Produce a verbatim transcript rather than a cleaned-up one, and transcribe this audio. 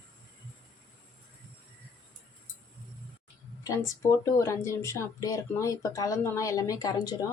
Friends, போட்டு ஒரு அஞ்சு நிமிஷம் அப்படியே இருக்கணும். இப்போ கலந்தோன்னா எல்லாமே கரைஞ்சிடும்.